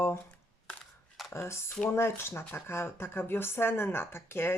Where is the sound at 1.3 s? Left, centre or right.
Left.